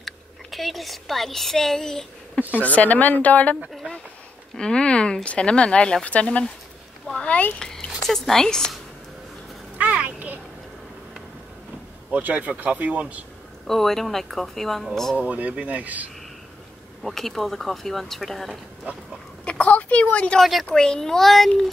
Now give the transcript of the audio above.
Too spicy. Cinnamon, darling. Cinnamon. I love cinnamon. Why? It's just nice. I like it. Watch out for coffee ones. Oh, I don't like coffee ones. Oh, they'd be nice. We'll keep all the coffee ones for Daddy. The coffee ones are the green ones.